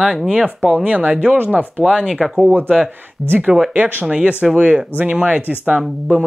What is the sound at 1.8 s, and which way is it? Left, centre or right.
Speech, centre.